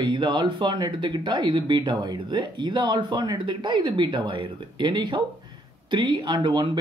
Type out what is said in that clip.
இதை ஆல்ஃபான்னு எடுத்துக்கிட்டால் இது பீட்டாவாயிடுது, இதை ஆல்ஃபான்னு எடுத்துக்கிட்டால் இது பீட்டாவாயிடுது. Anyhow 3 and 1.